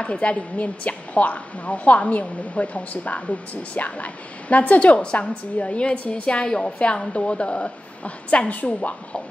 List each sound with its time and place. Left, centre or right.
0.0 s a woman's voice: left